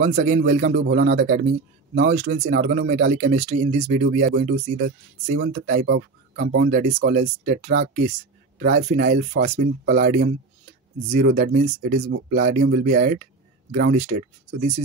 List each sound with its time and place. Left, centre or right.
0.0 s speech: right
2.0 s speech: right
2.3 s speech: right
3.1 s speech: right
13.9 s speech: right